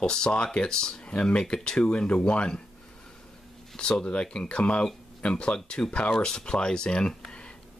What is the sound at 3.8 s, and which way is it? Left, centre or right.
Speech, left.